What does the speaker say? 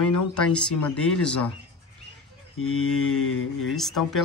Não tá em cima deles, ó. E eles estão pela